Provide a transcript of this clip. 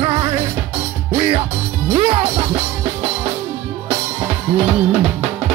We are.